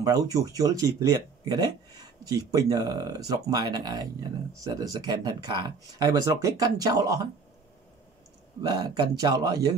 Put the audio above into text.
រូវជួសជុលជិះភ្លាតគេទេជិះពេញស្រុកខ្មែរហ្នឹងឯងសិត second hand car ហើយបើស្រុកគេកិនចោលអស់ហើយបាទកិនចោលអស់យើង។